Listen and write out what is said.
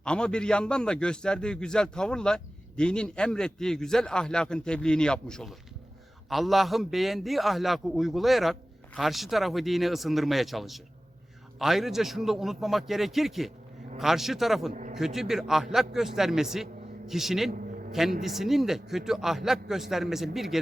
Ama bir yandan da gösterdiği güzel tavırla dinin emrettiği güzel ahlakın tebliğini yapmış olur. Allah'ın beğendiği ahlakı uygulayarak karşı tarafı dine ısındırmaya çalışır. Ayrıca şunu da unutmamak gerekir ki karşı tarafın kötü bir ahlak göstermesi kişinin kendisinin de kötü ahlak göstermesi bir.